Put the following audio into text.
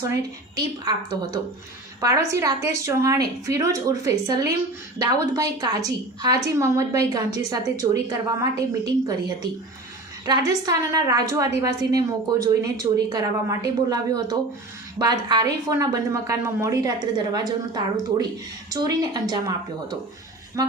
Tip આપતો હતો. પાડોશી રાકેશ ચૌહાણે ફિરોજ ઉર્ફે સલીમ દાઉદભાઈ કાજી, હાજી મોહમ્મદભાઈ ગાંજી સાથે ચોરી કરવા માટે મીટિંગ કરી હતી. રાજસ્થાનના રાજુ આદિવાસીને મોકો જોઈને ચોરી કરાવવા માટે બોલાવ્યો હતો. બાદ આરીફોના બંધ મકાનમાં મોડી રાત્રે દરવાજાનું તાળું તોડી ચોરીને અંજામ આપ્યો હતો.